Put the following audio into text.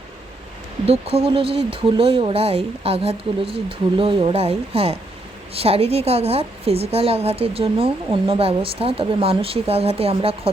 দুঃখগুলো যদি ধুলোয় ওড়াই, আঘাতগুলো যদি ধুলোয় ওড়াই, হ্যাঁ, শারীরিক আঘাত, ফিজিক্যাল আঘাতের জন্য অন্য ব্যবস্থা, তবে মানসিক আঘাতে আমরা ক্ষত।